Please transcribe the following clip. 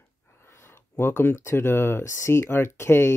Welcome to the CRK